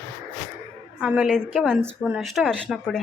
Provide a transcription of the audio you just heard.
ಆಮೇಲೆ ಇದಕ್ಕೆ 1 ಸ್ಪೂನಷ್ಟು ಅರಿಶಿನ ಪುಡಿ.